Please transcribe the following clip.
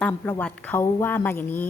ตามประวัติเขาว่ามาอย่างนี้